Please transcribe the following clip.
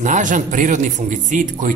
Snažan prirodni fungicid koji